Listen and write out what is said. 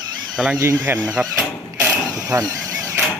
กำลังยิงแผ่นนะครับ ทุกท่าน